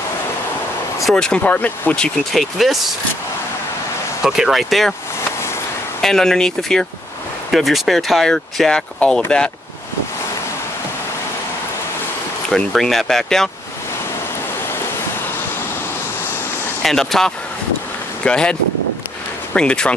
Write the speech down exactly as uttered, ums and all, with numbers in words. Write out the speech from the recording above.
Storage compartment, which you can take this, hook it right there, and underneath of here, you have your spare tire, jack, all of that. Go ahead and bring that back down. And up top, go ahead, bring the trunk.